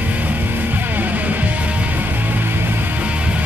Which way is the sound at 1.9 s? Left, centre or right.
Right.